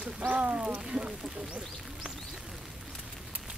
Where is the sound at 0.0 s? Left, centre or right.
Right.